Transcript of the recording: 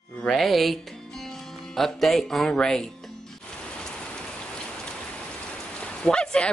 Wraith. Update on Wraith. Why is it